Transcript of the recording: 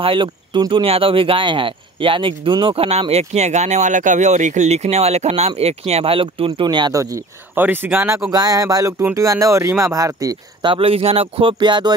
भाई लोग टुनटुन यादव भी गाए हैं, यानी दोनों का नाम एक ही है, गाने वाले का भी और लिखने वाले का नाम एक ही है भाई लोग टुनटुन यादव जी। और इस गाना को गाए हैं भाई लोग टुनटुन यादव और रीमा भारती। तो आप लोग इस गाना को खूब प्यार दो।